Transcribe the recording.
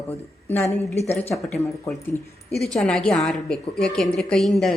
ನಾನು ಇಡ್ಲಿ ಥರ ಚಪ್ಪಟೆ ಮಾಡ್ಕೊಳ್ತೀನಿ. ಇದು ಚೆನ್ನಾಗಿ ಆರಬೇಕು, ಯಾಕೆಂದರೆ ಕೈಯಿಂದ.